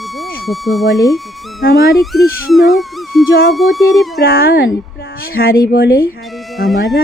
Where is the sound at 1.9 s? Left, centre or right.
Centre.